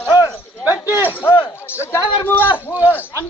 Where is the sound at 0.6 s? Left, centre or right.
Right.